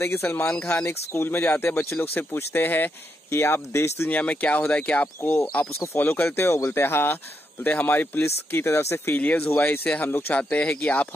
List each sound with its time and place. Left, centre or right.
0.0 s speech: left
4.1 s speech: left
5.2 s speech: left